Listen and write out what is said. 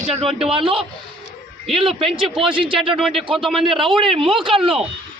వాళ్ళు వీళ్ళు పెంచి పోషించేటటువంటి కొంతమంది రౌడీ మూకలను.